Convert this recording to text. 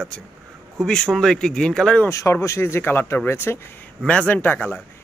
খুবই সুন্দর একটি গ্রিন কালার এবং সর্বশেষ যে কালারটা রয়েছে ম্যাজেন্টা কালার।